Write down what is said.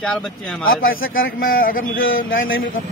4 बच्चे हैं हमारे। आप ऐसा करें कि मैं अगर मुझे न्याय नहीं मिलता।